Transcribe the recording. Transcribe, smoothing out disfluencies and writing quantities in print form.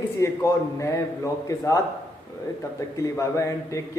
किसी एक और नए ब्लॉग के साथ। तब तक के लिए bye bye and take care.